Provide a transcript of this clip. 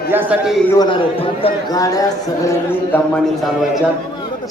यासाठी हे होणार आहे. फक्त गाड्या सगळ्यांनी दमाने चालवायच्या.